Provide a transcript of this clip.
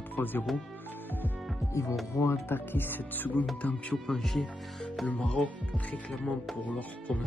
3-0. Ils vont re-attaquer cette seconde mi-temps pied au plancher. Le Maroc, très clairement pour leur première.